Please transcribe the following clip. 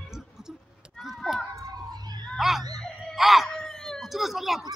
Continue. Ah! Ah! Continue.